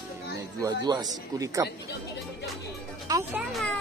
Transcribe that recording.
Mejuah-juah si Kudikap.